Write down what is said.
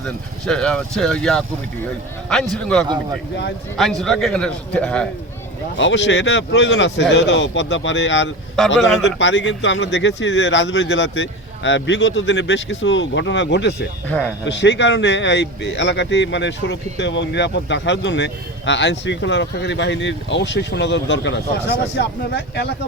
ইয়া committee, ওই আইন শৃঙ্খলা কমিটি, আইন শৃঙ্খলাকে এখানে, হ্যাঁ। অবশ্যই এটা প্রয়োজন আছে, যেহেতু পদ্মা পাড়ে আর পদ্মা নদীর পাড়ে কিন্তু আমরা দেখেছি যে রাজবাড়ী জেলাতে বিগত দিনে বেশ কিছু ঘটনা ঘটেছে। তো সেই কারণে এই এলাকাটি মানে সুরক্ষিত এবং নিরাপদ রাখার জন্য আইন শৃঙ্খলা রক্ষাকারী বাহিনীর অবশ্যই সুনজর দরকার আছে। পাশাপাশি আপনারা এলাকা।